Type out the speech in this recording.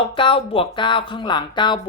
เอา9บวก9ข้างหลัง9บ